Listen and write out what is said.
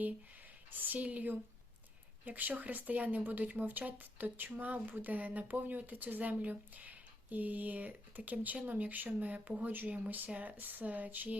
Сіллю. Якщо християни будуть мовчати, то тьма буде наповнювати цю землю. І таким чином, якщо ми погоджуємося з чиєюсь